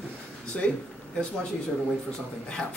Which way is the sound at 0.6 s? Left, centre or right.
Centre.